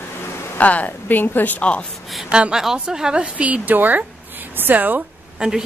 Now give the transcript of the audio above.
being pushed off. I also have a feed door, so under